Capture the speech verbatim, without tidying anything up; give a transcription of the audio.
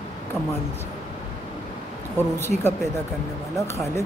कमाल से, और उसी का पैदा करने वाला खालिक।